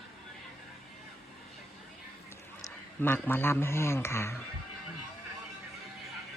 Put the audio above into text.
มักหมอลำแฮงค่ะ